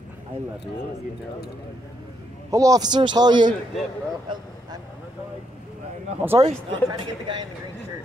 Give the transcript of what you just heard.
I love you. You know. Hello, officers. How are you? I'm sorry? I'm trying to get the guy in the green shirt.